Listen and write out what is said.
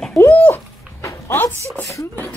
おお、足冷。